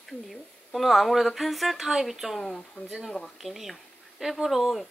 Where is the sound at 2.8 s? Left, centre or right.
Left.